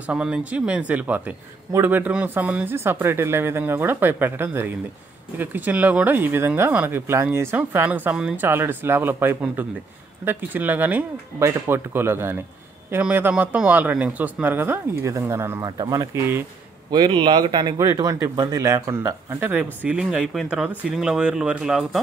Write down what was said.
సంబంధించి మెయిన్స్ వెళ్ళిపోతాయి. 3 బెడ్రూమ్లకు సంబంధించి సపరేట్ వెళ్ళే విధంగా కూడా పైప్ పెట్టడం జరిగింది. ఇక కిచెన్లో కూడా ఈ విధంగా మనకి ప్లాన్ చేసాం. ఫ్యాన్కి సంబంధించి ఆల్రెడీ స్లాబ్లో పైప్ ఉంటుంది, అంటే కిచెన్లో కానీ బయట పోర్టికోలో కానీ. ఇక మిగతా మొత్తం వాల్ రన్నింగ్ చూస్తున్నారు కదా, ఈ విధంగానమాట. మనకి వైర్లు లాగటానికి కూడా ఎటువంటి ఇబ్బంది లేకుండా, అంటే రేపు సీలింగ్ అయిపోయిన తర్వాత సీలింగ్లో వైర్లు వరకు లాగుతాం.